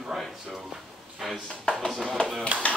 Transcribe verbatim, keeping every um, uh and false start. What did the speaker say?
Right, so guys, tell us about uh,